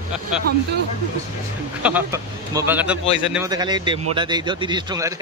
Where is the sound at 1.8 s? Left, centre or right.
Centre.